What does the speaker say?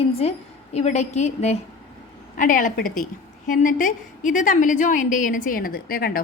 Inch ഇവിടേക്ക് ദേ അടയാളപ്പെടുത്തി. എന്നിട്ട് ഇത് തമ്മിൽ ജോയിന്റ് ചെയ്യണത്. ദേ കണ്ടോ.